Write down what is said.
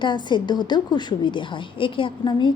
সেদ্ধ হতেও খুব সুবিধে হয়। একে এখন আমি